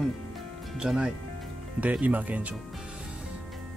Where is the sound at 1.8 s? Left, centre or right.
Right.